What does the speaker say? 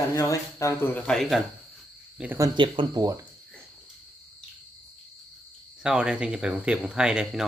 ພີ່ນ້ອງເອີຍ ທາງຕູນกับไข่กัน มีแต่คนเจ็บคนปวด เศร้าได้จึงจะไปกรุงเทพกรุงไทยได้พี่น้อง.